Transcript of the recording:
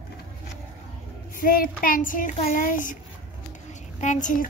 फिर पेंसिल